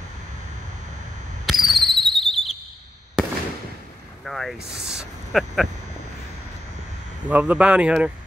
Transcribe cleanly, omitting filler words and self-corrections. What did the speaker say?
Nice. Love the Bounty Hunter.